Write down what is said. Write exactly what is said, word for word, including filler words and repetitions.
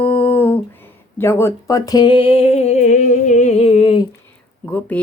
জগৎপথে। Gopi.